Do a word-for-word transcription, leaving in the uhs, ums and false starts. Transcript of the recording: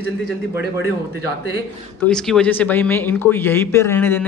जल्दी जल्दी बड़े बड़े होते जाते हैं, तो इसकी वजह से भाई मैं इनको यहीं पे रहने देने।